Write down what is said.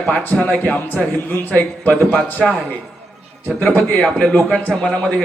पातशाह नाही की आमचा हिंदूंचा एक पदपातशाह आहे, छत्रपती आहे. आपल्या लोकांच्या मनामध्ये.